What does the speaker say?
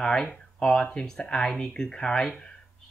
Kai, ho tim sak ai ni kư khai.